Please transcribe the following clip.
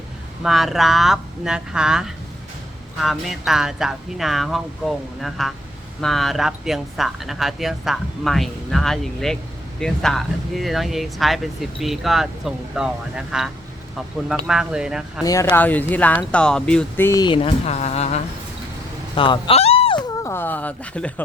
มารับนะคะ ความเมตตาจากพี่นาฮ่องกงนะคะ มารับเตียงสระนะคะ เตียงสระใหม่นะคะ หญิงเล็ก เตียงสระที่น้องหญิงใช้เป็น 10 ปีก็ส่งต่อนะคะ ขอบคุณมาก ๆ เลยนะคะนี่เราอยู่ที่ร้านต่อบิวตี้นะคะ ต่ออ้อตายแล้ว